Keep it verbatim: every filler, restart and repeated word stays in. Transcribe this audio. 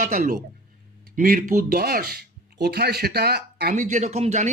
লোক। মিরপুর দশ কোথায় সেটা আমি যেরকম জানি।